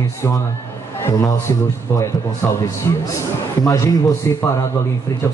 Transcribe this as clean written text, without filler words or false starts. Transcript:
Menciona o nosso ilustre poeta Gonçalves Dias. Imagine você parado ali em frente ao